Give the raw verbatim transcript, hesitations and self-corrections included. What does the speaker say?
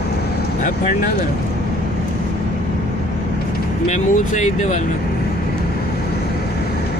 है फड़ना जरा। महमूद सईद दे वाल।